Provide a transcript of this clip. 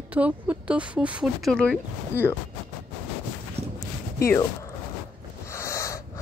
Yeah. Yeah.